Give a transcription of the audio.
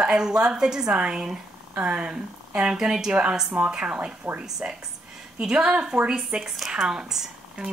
I love the design, and I'm gonna do it on a small count like 46. If you do it on a 46 count, I mean,